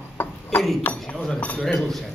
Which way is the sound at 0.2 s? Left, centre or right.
Left.